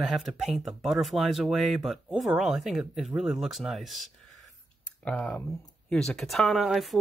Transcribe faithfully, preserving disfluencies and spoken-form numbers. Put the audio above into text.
I have to paint the butterflies away, but overall, I think it, it really looks nice. Um, here's a katana I